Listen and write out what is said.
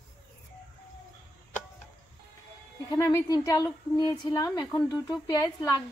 এখানে আমি 3টে আলু নিয়েছিলাম, এখন দুটো পেঁয়াজ লাগবে।